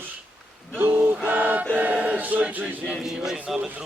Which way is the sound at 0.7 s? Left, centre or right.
Right.